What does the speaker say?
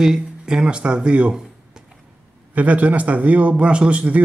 1 στα 2. Βέβαια το 1 στα 2 μπορεί να σου δώσει 2.